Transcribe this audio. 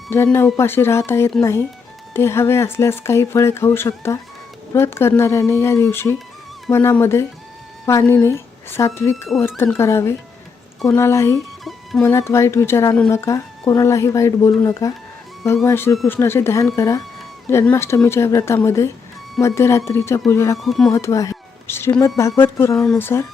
ज्यांना उपाशी राहता येत नाही ते हवे असल्यास काही फळे खाऊ शकता. व्रत करणाऱ्याने या दिवशी मनामध्ये वाणीने सात्विक वर्तन करावे. कोणालाही मनात वाईट विचार आणू नका, कोणालाही वाईट बोलू नका. भगवान श्रीकृष्णाचे ध्यान करा. जन्माष्टमीच्या व्रतामध्ये मध्यरात्रीच्या पूजेला खूप महत्त्व आहे. श्रीमद भागवत पुराणानुसार.